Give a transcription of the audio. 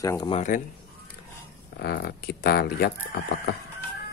Yang kemarin kita lihat apakah